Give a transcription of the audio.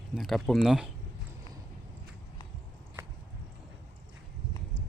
นะครับผมเนาะ